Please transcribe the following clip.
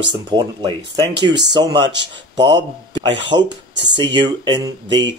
Most importantly, thank you so much, Bob. I hope to see you in the